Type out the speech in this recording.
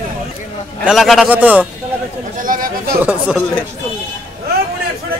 তেলাকাটা কত? 40।